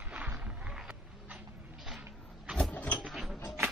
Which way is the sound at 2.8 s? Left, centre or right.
Centre.